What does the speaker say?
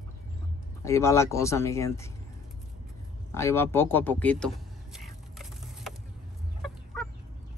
Ahí va la cosa, mi gente. Ahí va poco a poquito.